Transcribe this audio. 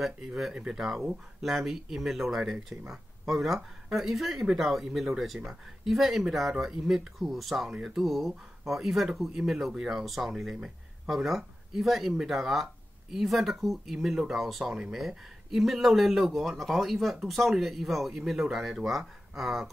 Event emitter ကိုလှမ်းပြီး emit လုပ်လိုက်တဲ့အချိန်မှာဟုတ်ပြီနော်။အဲ့တော့ event emitter ကို emit လုပ်တဲ့အချိန်မှာ event emitter ကတော့ emit တစ်ခုကိုစောင့်နေတယ်သူ့ကို event တစ်ခု emit လုပ်ပေးတာကိုစောင့်နေလိမ့်မယ်ဟုတ်ပြီနော်။ Event emitter က event တစ်ခု emit လုပ်တာကိုစောင့်နေမယ်။ Emit လုပ်လဲလုပ်ကော၎င်း event သူစောင့်နေတဲ့ event ကို emit လုပ်တာနဲ့သူကအာ